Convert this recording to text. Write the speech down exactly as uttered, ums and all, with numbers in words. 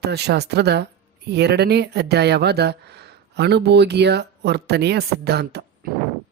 ಶಾಸ್ತ್ರದ ಎರಡನೇ ಅಧ್ಯಾಯವಾದ ಅನುಭೋಗಿಯ ವರ್ತನೆಯ ಸಿದ್ಧಾಂತ.